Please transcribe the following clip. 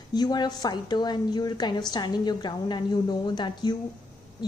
You are a fighter and you're kind of standing your ground, and you know that you